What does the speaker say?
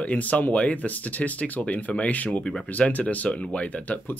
In some way, the statistics or the information will be represented in a certain way that puts